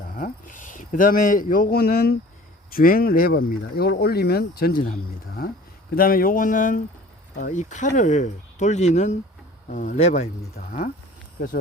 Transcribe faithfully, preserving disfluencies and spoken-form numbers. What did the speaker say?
그 다음에 요거는 주행 레버입니다. 이걸 올리면 전진합니다. 그 다음에 요거는 어, 이 칼을 돌리는 어, 레버입니다. 그래서.